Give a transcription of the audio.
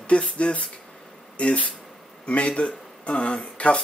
This disc is made